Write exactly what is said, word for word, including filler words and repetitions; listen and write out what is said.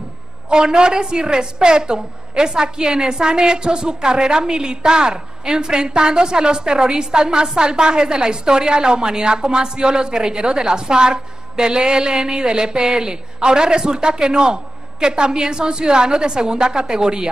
Honores y respeto es a quienes han hecho su carrera militar enfrentándose a los terroristas más salvajes de la historia de la humanidad, como han sido los guerrilleros de las FARC, del E L N y del E P L. Ahora resulta que no, que también son ciudadanos de segunda categoría.